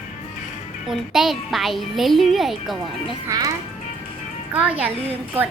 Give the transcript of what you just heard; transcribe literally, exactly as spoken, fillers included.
วุ้นเต้นไปเรื่อยๆก่อนนะคะ ก็อย่าลืมกด